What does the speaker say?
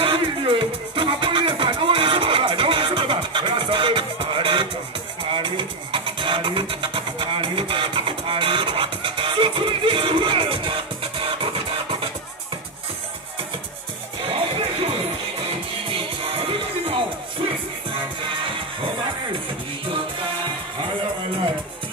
Everybody now, sing.